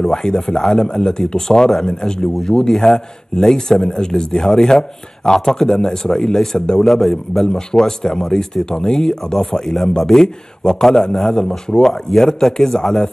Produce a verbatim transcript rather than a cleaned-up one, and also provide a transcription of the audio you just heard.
الوحيدة في العالم التي تصارع من أجل وجودها ليس من أجل ازدهارها. أعتقد أن إسرائيل ليست دولة بل مشروع استعماري استيطاني، أضاف إيلان بابي، وقال أن هذا المشروع يرتكز على.